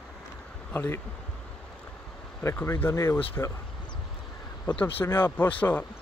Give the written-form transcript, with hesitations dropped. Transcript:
Ali rekao bih da nije uspeo. Potom sam ja poslao.